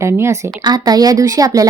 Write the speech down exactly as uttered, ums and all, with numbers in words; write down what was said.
असेल. आता या दिवशी आपल्याला.